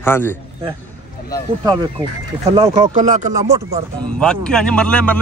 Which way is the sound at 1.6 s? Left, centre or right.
Centre.